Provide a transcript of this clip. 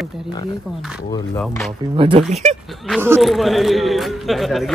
ये कौन? ओ अल्लाह माफी, मैं डर गया।